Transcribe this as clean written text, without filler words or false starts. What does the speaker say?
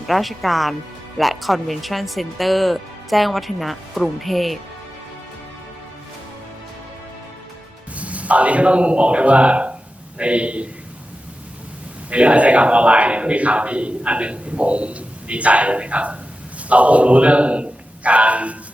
ราชการ และคอนเวนชั่นเซ็นเตอร์ แจ้งวัฒนะ กรุงเทพ ตอนนี้ก็ต้องบอกได้ว่าใน เรื่องอาชญากรรมออนไลน์เนี่ยก็มีข่าวดีอันหนึ่งที่ผมดีใจนะครับ เราคงรู้เรื่องการ